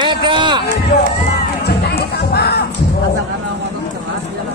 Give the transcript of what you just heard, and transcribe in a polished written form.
Yo, semakin jepit semakin jero.